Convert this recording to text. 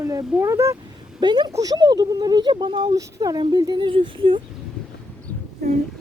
Bu arada benim kuşum oldu bunlar, iyice bana alıştılar. Yani bildiğiniz üflüyor. Yani.